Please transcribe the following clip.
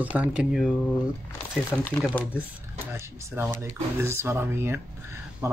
Sultan, can you say something about this? ماشي، السلام عليكم. This is Maramia.